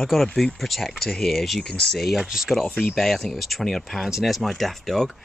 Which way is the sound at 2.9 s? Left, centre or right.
Centre.